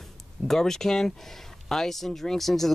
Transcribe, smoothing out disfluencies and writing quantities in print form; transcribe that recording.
Garbage can, ice and drinks into the